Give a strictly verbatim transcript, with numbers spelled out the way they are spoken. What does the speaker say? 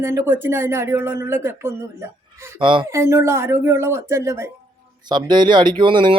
എന്റെ കൊച്ചിന് അതിന് അടികൊള്ളാനുള്ള കെപ്പൊന്നുമില്ല. ആ. അതിനുള്ള ആരോഗ്യമുള്ള കൊച്ചല്ല വൈ. സബ് ജയിലിൽ അടിക്കുമെന്ന് നിങ്ങൾ.